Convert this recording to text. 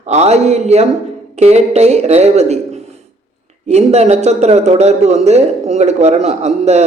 ஆயில்யம், கேட்டை, ரேவதி இந்த நட்சத்திர தொடர்பு வந்து உங்களுக்கு வரணும். அந்த